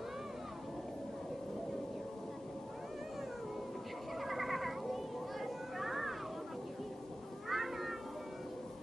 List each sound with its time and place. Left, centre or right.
4.2 s children playing: centre
7.4 s cat: centre